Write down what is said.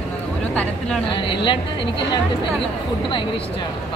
ഓരോ തരത്തിലാണ്. എല്ലായിടത്തും എനിക്ക് ഫുഡ് ഭയങ്കര ഇഷ്ടമാണ്.